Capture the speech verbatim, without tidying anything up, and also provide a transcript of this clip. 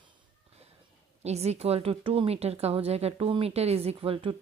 Is equal to two metre का हो जाएगा two metre is equal to.